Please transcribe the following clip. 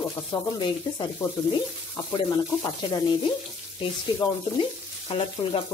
ఒక సగం వేగితే సరిపోతుంది. అప్పుడే మనకు పచ్చడి అనేది టేస్టీగా ఉంటుంది, కలర్ఫుల్గా.